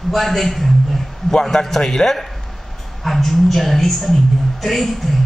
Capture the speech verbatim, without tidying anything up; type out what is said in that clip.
Guarda il trailer. Guarda il trailer. Aggiungi alla lista video. tre di tre.